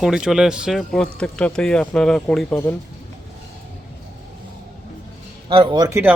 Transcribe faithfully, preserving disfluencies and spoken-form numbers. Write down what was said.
কুঁড়ি চলে এসছে, প্রত্যেকটাতেই আপনারা কুঁড়ি পাবেন। আর অর্কিড।